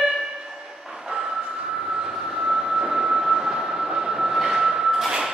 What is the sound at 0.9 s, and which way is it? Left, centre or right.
Train, centre.